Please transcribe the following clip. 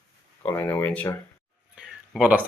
Kolejne ujęcie. Woda.